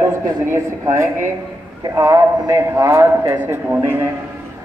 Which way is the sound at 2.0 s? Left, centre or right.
Right.